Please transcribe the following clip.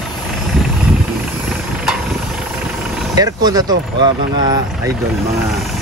Aircon na to, mga idol, mga.